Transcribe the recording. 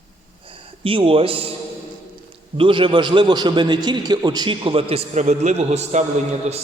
І ось дуже важливо, щоб не тільки очікувати справедливого ставлення до